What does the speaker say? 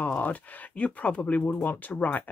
You probably would want to write